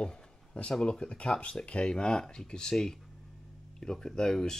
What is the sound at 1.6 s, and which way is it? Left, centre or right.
Speech, left.